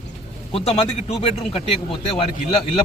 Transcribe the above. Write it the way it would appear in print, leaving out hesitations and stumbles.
కొంతమందికి 2 బెడ్రూమ్ కట్టేయకపోతే వారికి ఇళ్ళ